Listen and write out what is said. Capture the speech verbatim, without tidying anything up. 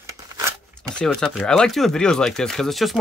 Let's see what's up here. I like doing videos like this because it's just more.